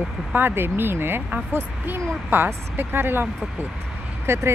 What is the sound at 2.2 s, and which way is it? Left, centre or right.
Speech, right.